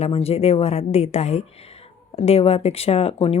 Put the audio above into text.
म्हणजे देव्हारात देत आहे. देवापेक्षा कोणी.